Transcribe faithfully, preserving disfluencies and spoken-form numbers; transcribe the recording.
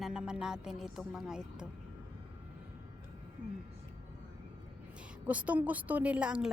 Na naman natin itong mga ito. Hmm. Gustong gusto nila ang.